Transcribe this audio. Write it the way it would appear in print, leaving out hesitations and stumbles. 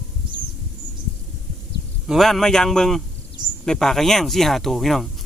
เมื่อวานมายางเบิง ในป่ากระแยงสี่หาตัวพี่น้อง